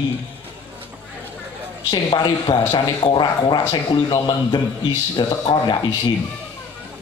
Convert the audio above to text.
Sing paribasane korak-korak sing kulino mendem teko ndak isin.